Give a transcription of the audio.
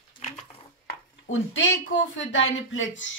Und Deko für deine Plätzchen.